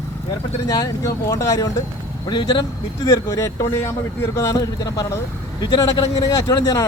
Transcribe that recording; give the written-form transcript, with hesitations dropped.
ഏർപ്പെടുത്തിയിട്ട് എനിക്ക് പോകേണ്ട കാര്യമുണ്ട്. അപ്പോൾ ഷിബിച്ചേട്ടൻ വിറ്റ് തീർക്കും, ഒരു 8 മണിയാകുമ്പോൾ വിറ്റ് തീർക്കുമെന്നാണ് ഷിബിച്ചേട്ടൻ പറഞ്ഞത്. ഷിബിച്ചേട്ടൻ ഇടയ്ക്കിടയ്ക്ക് ഇങ്ങനെ കച്ചവടം ചെയ്യാനാണ്.